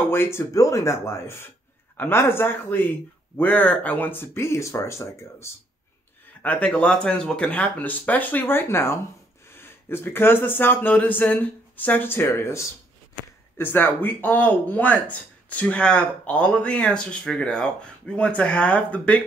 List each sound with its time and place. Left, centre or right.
0.1 s speech: left
6.4 s speech: centre